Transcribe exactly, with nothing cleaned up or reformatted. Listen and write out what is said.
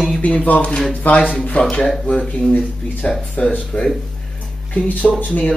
You've been involved in an advising project working with BTEC First Group. Can you talk to me a